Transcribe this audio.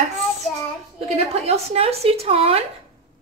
We're going to put your snowsuit on.